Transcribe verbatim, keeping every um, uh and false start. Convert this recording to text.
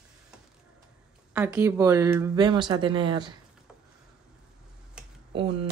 Aquí volvemos a tener un